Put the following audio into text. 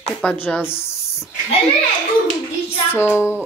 Paper jars. So.